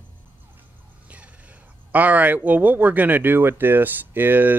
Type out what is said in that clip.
All right, well, what we're going to do with this is